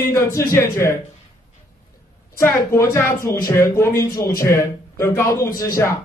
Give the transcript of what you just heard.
民的制宪权，在国家主权、国民主权的高度之下。